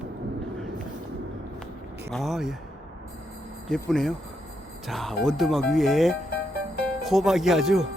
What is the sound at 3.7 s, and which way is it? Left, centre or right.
Speech, centre.